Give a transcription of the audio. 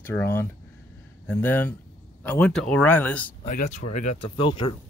On. And then I went to O'Reilly's. That's where I got the filter.